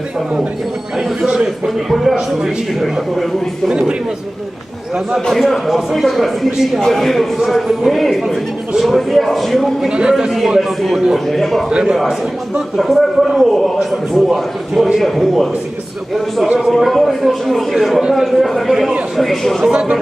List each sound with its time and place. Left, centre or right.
0.9 s a man's voice: centre
3.7 s a man's voice: centre
5.3 s speech: centre
9.9 s a man's voice: centre
11.7 s a man's voice: centre
12.8 s speech: centre
13.7 s a man's voice: centre
16.6 s a man's voice: centre
19.7 s a man's voice: centre